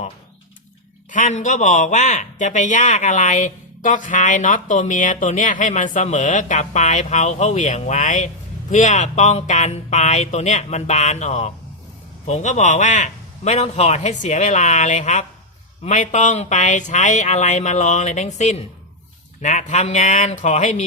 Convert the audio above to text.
ท่านก็บอกว่าจะไปยากอะไร ก็คลายน็อตตัวเมียตัวเนี้ยให้มันเสมอกับปลายเพลาเขาเหวี่ยงไว้ เพื่อป้องกันปลายตัวเนี้ยมันบานออก ผมก็บอกว่าไม่ต้องถอดให้เสียเวลาเลยครับ ไม่ต้องไปใช้อะไรมาลองอะไรทั้งสิ้น นะทำงานขอให้มี